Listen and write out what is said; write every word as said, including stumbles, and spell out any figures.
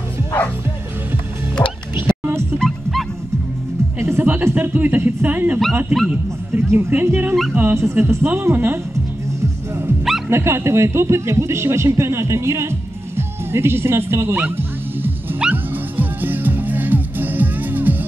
Что у нас тут? Эта собака стартует официально в А три с другим хендлером, а со Святославом она накатывает опыт для будущего чемпионата мира две тысячи семнадцатого года.